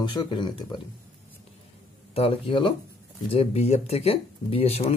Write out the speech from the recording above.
অংশ কেটে নিতে পারি। তাহলে কি হলো যে বিএফ থেকে বি এর সমান।